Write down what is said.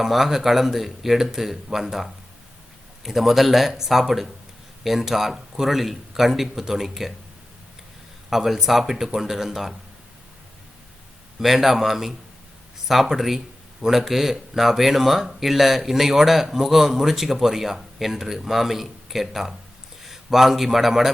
கலந்து எடுத்து வந்தாள். இதை முதல்ல சாப்பிடு என்றாள் குரலில் கண்டிப்பு தொனிக்க. அவள் சாப்பிட்டு கொண்டிருந்தாள். வேண்டாம் மாமி, சாப்பிடுறி. உனக்கு நான் வேணுமா இல்லை இன்னையோட முகம் முறிச்சிக்க போறியா என்று மாமி கேட்டாள். வாங்கி மடமட.